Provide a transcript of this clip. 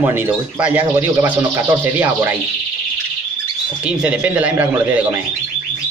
El nido. Vaya, lo que digo que va a ser unos 14 días por ahí. O 15, depende de la hembra como le dé de comer.